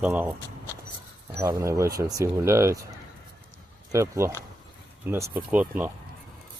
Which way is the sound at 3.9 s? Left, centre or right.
Centre.